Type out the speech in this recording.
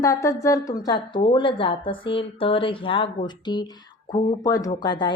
जर तुमचा तोल जात असेल तर ह्या गोष्टी खूप धोकादायक.